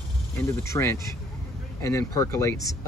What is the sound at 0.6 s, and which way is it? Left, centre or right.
Speech, centre.